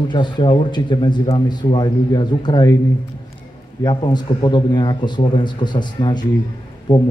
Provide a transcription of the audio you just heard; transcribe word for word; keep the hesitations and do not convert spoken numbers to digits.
Súčasťou a určite medzi vami sú aj ľudia z Ukrajiny. Japonsko podobne ako Slovensko sa snaží pomôcť.